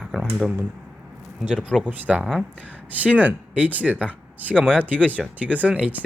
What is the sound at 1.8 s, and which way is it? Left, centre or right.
Speech, centre.